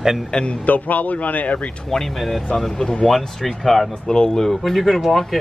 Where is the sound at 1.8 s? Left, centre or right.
Centre.